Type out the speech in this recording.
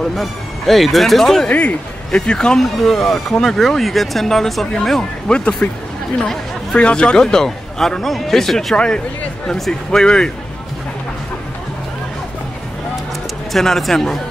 Hey, does it taste good? Hey, if you come to Kona Grill, you get $10 off your meal with the free, you know, free hot chocolate. Is it good though? I don't know. You should try it. Let me see. Wait, wait, wait. 10 out of 10, bro.